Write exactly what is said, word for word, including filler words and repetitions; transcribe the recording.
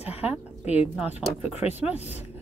Hat. Be a nice one for Christmas.